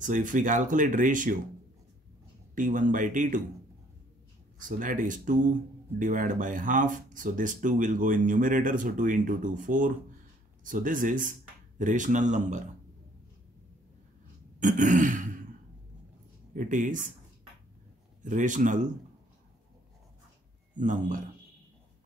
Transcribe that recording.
So if we calculate ratio T1 by T2, so that is 2 divided by half. So this 2 will go in numerator, so 2 into 2, 4. So this is rational number. It is rational number.